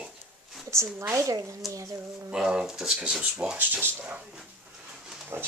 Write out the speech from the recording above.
It's lighter than the other one. Well, that's because it was washed just now.